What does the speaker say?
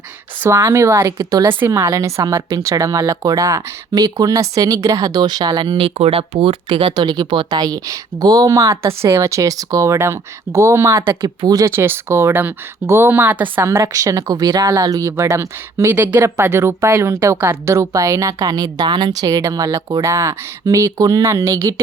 స్వామివారికి తులసి మాలని సమర్పించడం వల్ల కూడా మీకున్న శనిగ్రహ దోషాలన్నీ కూడా పూర్తిగా తొలగిపోతాయి. గోమాత సేవ చేసుకోవడం, గోమాతకి పూజ చేసుకోవడం, గోమాత సంరక్షణకు విరాళాలు ఇవ్వడం, మీ దగ్గర 10 రూపాయలు ఉంటే ఒక అర్ధ రూపాయి అయినా కానీ దానం చేయడం వల్ల కూడా మీకున్న నెగిటివ్.